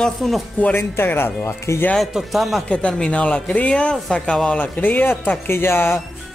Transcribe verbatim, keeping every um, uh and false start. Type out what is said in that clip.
Hace unos cuarenta grados. Aquí ya esto está más que terminado la cría, se ha acabado la cría, está aquí ya.